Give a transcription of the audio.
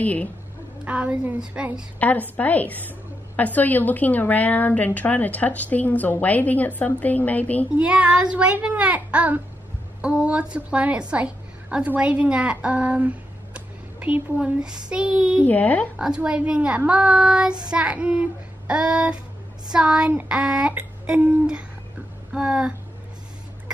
You? I was in space. Outer space. I saw you looking around and trying to touch things or waving at something maybe. Yeah, I was waving at lots of planets. Like I was waving at people in the sea. Yeah. I was waving at Mars, Saturn, Earth, Sun, and